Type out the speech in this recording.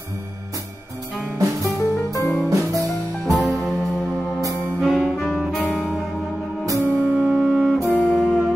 (no speech)